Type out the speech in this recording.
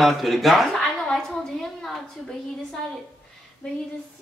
Not to the guy? I know, I told him not to, but he decided, but he just.